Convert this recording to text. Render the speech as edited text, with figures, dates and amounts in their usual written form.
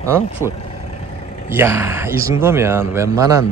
Foot. 이야, 이 정도면 웬만한.